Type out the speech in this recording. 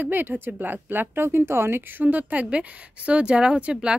এটা হচ্ছে ব্ল্যাক, ব্ল্যাকটাও কিন্তু অনেক সুন্দর থাকবে। সো যারা হচ্ছে ব্ল্যাক